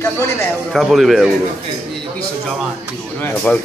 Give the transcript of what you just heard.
Capoliveuro. Capoliveuro. Qui sono già avanti loro, eh.